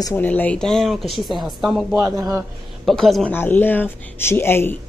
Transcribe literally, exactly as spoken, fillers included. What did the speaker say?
Went and laid down because she said her stomach bothering her, because when I left, she ate.